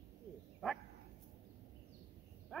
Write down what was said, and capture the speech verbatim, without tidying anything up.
Back.